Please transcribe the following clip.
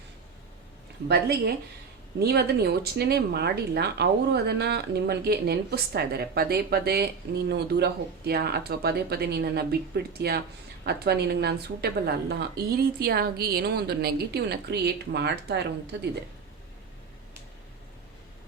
ಬದಲಿಗೆ ನೀವು ಅದನ್ನು ಯೋಚನೆನೇ ಮಾಡಿಲ್ಲ, ಅವರು ಅದನ್ನು ನಿಮಗೆ ನೆನಪಿಸ್ತಾ ಇದ್ದಾರೆ. ಪದೇ ಪದೇ ನೀನು ದೂರ ಹೋಗ್ತೀಯಾ, ಅಥವಾ ಪದೇ ಪದೇ ನಿನ್ನನ್ನು ಬಿಟ್ಬಿಡ್ತೀಯಾ, ಅಥವಾ ನಿನಗೆ ನಾನು ಸೂಟೇಬಲ್ ಅಲ್ಲ, ಈ ರೀತಿಯಾಗಿ ಏನೋ ಒಂದು ನೆಗೆಟಿವ್ನ ಕ್ರಿಯೇಟ್ ಮಾಡ್ತಾ ಇರುವಂಥದ್ದಿದೆ.